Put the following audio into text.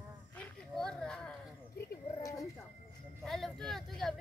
கிறுக்கி போடுறா, கிறுக்கி போடுறா. லெஃப்ட் தூக்கி.